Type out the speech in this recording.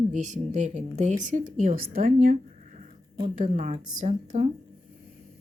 8, 9, 10 і остання 11.